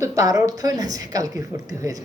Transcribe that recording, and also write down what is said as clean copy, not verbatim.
তো তার অর্থ হয় না যে কালকে ভর্তি হয়ে যাবে।